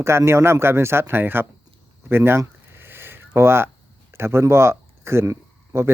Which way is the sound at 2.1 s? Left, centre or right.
Right.